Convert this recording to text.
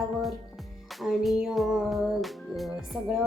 आणि सगळं.